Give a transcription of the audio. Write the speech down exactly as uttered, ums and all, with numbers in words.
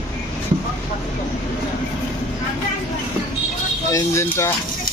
ইঞ্জিনটা।